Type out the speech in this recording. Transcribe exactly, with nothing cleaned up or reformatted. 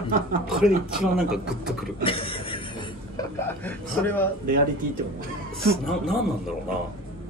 これが一番なんかグッとくる。それはレアリティってこと？な、なんなんだろうな。